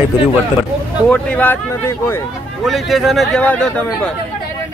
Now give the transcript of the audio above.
ભર્યું વર્તન. ખોટી વાત નથી કોઈ. પોલીસ સ્ટેશન જ જવા દો તમે બસ.